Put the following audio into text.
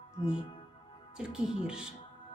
Ні, тільки гірше.